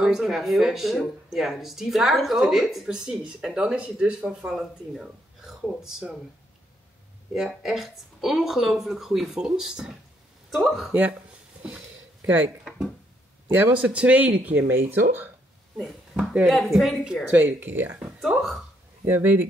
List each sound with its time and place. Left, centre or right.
0.0 s speech: centre
7.3 s speech: centre
10.9 s speech: right
13.5 s a man's voice: right
13.7 s speech: centre
15.8 s speech: centre
17.3 s speech: right
19.0 s speech: right